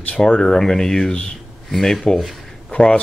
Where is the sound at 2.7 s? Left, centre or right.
Centre.